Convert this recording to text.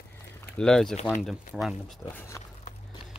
Loads of random stuff.